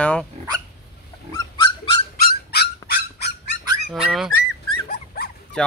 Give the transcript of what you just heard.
Ừ.